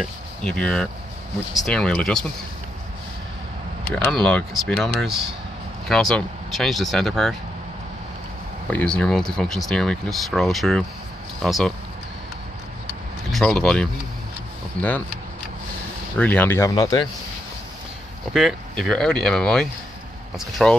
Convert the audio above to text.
You have your steering wheel adjustment, your analog speedometers. You can also change the center part by using your multifunction steering wheel. You can just scroll through. Also control the volume up and down. Really handy having that there. Up here, if you're Audi MMI, that's control.